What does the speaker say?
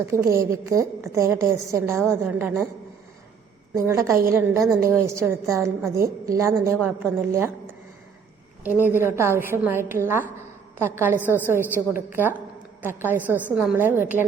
ഗ്രേവിക്ക് പ്രത്യേക ടേസ്റ്റ് ഉണ്ടാവും. അതുകൊണ്ടാണ്. നിങ്ങളുടെ കയ്യിലുണ്ടെന്നുണ്ടെങ്കിൽ ഒഴിച്ചു കൊടുത്താൽ മതി, ഇല്ലാന്നുണ്ടെങ്കിൽ കുഴപ്പമൊന്നുമില്ല. ഇനി ഇതിലോട്ട് ആവശ്യമായിട്ടുള്ള തക്കാളി സോസ് ഒഴിച്ച് കൊടുക്കുക. തക്കാളി സോസ് നമ്മൾ വീട്ടിൽ.